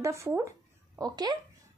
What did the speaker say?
The food. Okay.